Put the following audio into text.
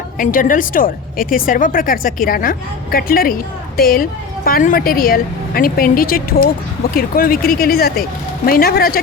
And general store येथे सर्व प्रकारचा किराणा, कटलरी, तेल, पान मटेरियल आणि पेंडीचे ठोक व किरकोळ विक्री केली जाते. महिनाभराच्या.